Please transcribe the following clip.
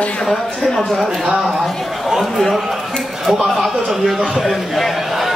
希望最後一年啦嚇。咁如果冇辦法都仲要多半年嘅。